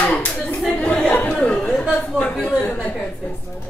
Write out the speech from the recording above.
Just simply a poo. That's more, we live in my parents' basement.